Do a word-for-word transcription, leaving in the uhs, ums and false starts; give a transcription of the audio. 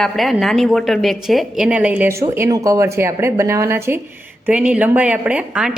આપણે આ નાની વોટર બેગ છે એને લઈ લેશું, એનું કવર છે આપણે બનાવવાના છે. તો એની લંબાઈ આપણે આઠ.